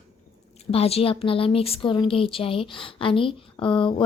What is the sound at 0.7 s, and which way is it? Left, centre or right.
A woman's voice, left.